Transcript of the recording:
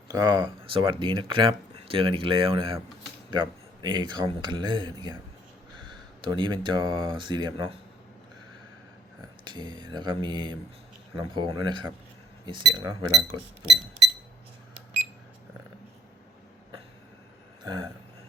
ก็สวัสดีนะครับ เจอกันอีกแล้วนะครับ กับ ACOM Color นะครับ ตัวนี้เป็นจอสี่เหลี่ยมเนาะ โอเค แล้วก็มี ลำโพงด้วยนะครับ มีเสียงเนาะเวลากดปุ่ม